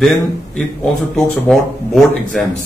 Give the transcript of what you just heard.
Then it also talks about board exams.